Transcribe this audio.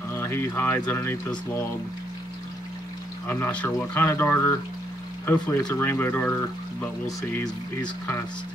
He hides underneath this log. I'm not sure what kind of darter. Hopefully it's a rainbow darter, but we'll see. He's kind of